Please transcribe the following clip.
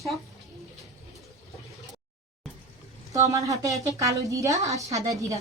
সব। তো আমার হাতে আছে কালো জিরা আর সাদা জিরা।